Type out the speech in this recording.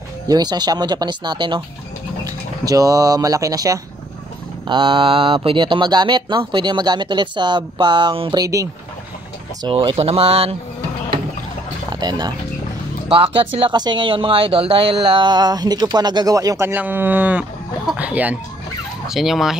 Yung isang Shamo Japanese natin, no. Medyo malaki na siya. Pwede na ito magamit, no? Pwede na magamit ulit sa pang breeding. So ito naman. Atin na. Paakyat sila kasi ngayon mga idol dahil hindi ko pa nagagawa yung kanilang, yan. Yan yung mga